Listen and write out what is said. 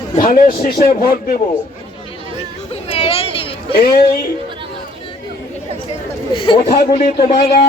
ধানের শীষে ভোট দিব। এই কথাগুলি তোমরা।